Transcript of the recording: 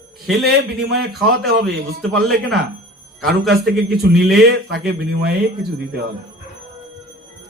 খেলে বিনিময়ে খাওয়াতে হবে, বুঝতে পারলে কিনা? কারো কাছ থেকে কিছু নিলে তাকে বিনিময়ে কিছু দিতে হবে।